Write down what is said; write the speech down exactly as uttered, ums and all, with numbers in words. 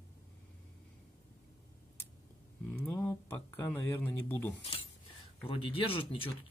Но пока, наверное, не буду. Вроде держит, ничего тут.